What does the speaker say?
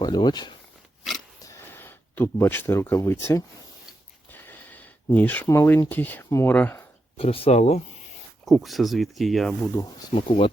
Запалювач. Тут, бачите, рукавиці. Ніж маленький, мора, кресало. Кукса, звідки я буду смакувати.